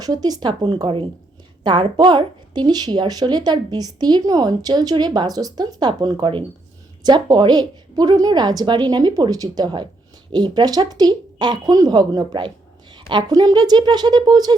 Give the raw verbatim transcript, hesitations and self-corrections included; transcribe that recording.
বসতি স্থাপন করেন। তারপর তিনি শিয়ারসোলে তার বিস্তীর্ণ অঞ্চল জুড়ে বাসস্থান স্থাপন করেন, যা পরে পুরনো রাজবাড়ি নামে পরিচিত হয়। এই প্রাসাদটি এখন ভগ্নপ্রায়। এখন আমরা যে প্রাসাদে পৌঁছে।